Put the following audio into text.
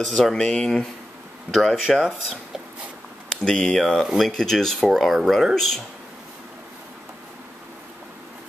This is our main drive shaft, the linkages for our rudders.